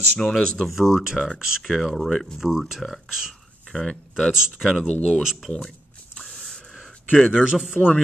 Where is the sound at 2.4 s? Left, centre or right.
Centre.